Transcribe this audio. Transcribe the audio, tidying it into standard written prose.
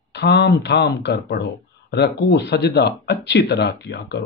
थाम थाम कर पढ़ो, रकू सजदा अच्छी तरह किया करो।